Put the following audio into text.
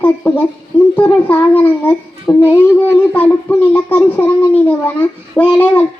கட்டுகள், மின்துறை சாதனங்கள், நெய்வேலி பழுப்பு நிலக்கரி சுரங்க நிறுவனம், வேலை.